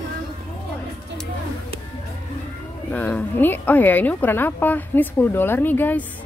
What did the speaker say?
Nah, ini, oh ya, ini ukuran apa? Ini 10 dolar nih guys.